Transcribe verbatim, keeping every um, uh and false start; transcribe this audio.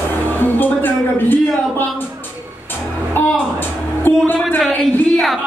กูต้องมาเจอกับเฮียบัง อ้อ กูต้องไปเจอไอ้เหี้ย